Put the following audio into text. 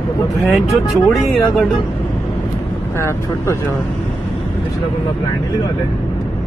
वो बहन जो छोड़ ही नहीं रहा गंडू। छोटो जो। पिछला बंदा ब्लाइंड ही लगा ले।